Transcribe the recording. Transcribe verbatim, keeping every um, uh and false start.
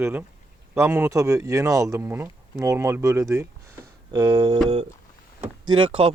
Ben bunu tabi yeni aldım bunu. Normal böyle değil. Ee, direkt.